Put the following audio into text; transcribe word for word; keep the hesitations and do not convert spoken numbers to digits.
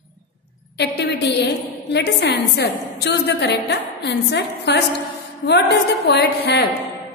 Activity A. Let us answer. Choose the correct answer. First, what does the poet have?